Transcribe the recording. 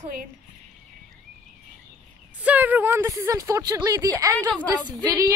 Clean. So everyone, this is unfortunately the end of this video.